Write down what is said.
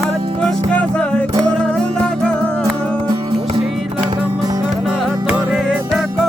খসকা যায় ঘোড়ার লাগাম। ও সেই লাগাম খানা ধরে দেখো।